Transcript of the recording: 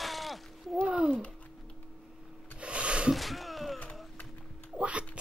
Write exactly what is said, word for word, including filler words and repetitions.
Wow. What?